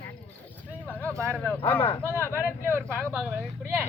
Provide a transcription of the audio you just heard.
ஸ்ரீ மகாபாரதம். ஆமா. மகாபாரதத்திலே ஒரு பாகமாக விளங்கக்கூடிய.